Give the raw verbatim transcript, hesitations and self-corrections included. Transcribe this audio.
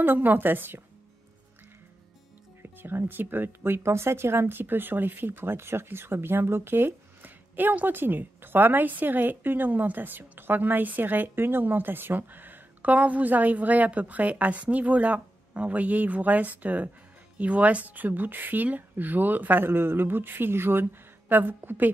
Augmentation. Je vais tirer un petit peu, oui, pensez à tirer un petit peu sur les fils pour être sûr qu'ils soient bien bloqués. Et on continue. Trois mailles serrées, une augmentation. Trois mailles serrées, une augmentation. Quand vous arriverez à peu près à ce niveau-là, vous voyez, il vous reste, il vous reste ce bout de fil jaune, enfin le, le bout de fil jaune, bah vous coupez.